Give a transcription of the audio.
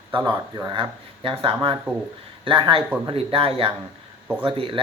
ตลอดอยู่นะครับ ยังสามารถปลูกและให้ผลผลิตได้อย่างปกติและ